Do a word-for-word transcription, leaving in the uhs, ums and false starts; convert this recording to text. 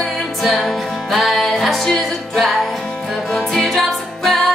Return. My lashes are dry, purple teardrops are cry.